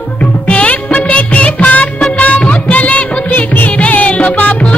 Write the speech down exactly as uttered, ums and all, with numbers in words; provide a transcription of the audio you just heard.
एक पते की बात बताऊं चले उसी की रेल बाबू।